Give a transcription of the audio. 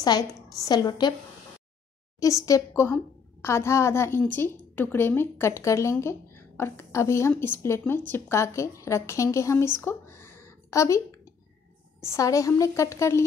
शायद cello tape. इस tape को हम आधा आधा इंची टुकड़े में कट कर लेंगे और अभी हम इस प्लेट में चिपका के रखेंगे हम इसको। अभी सारे हमने कट कर लिए।